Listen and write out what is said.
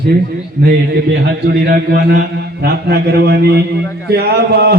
છે નહીં. એટલે બે હાથ જોડી રાખવાના, પ્રાર્થના કરવાની કે આવા.